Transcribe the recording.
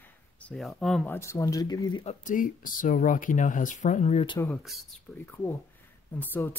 So yeah, I just wanted to give you the update. So Rocky now has front and rear tow hooks. It's pretty cool. And so